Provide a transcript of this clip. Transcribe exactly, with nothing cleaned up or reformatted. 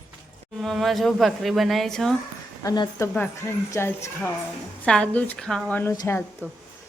મમ્મા જો ભાખરી બનાવી છે અને આજ તો ભાખરીને ચા જ ખાવાનું, સાદું જ ખાવાનું છે આજ તો.